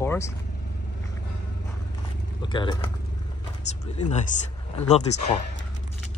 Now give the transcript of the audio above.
Cars. Look at it. It's really nice. I love this car.